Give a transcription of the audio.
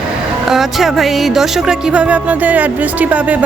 আচ্ছা ভাই, দর্শকরা কিভাবে আপনাদের অ্যাড্রেসটি পাবে?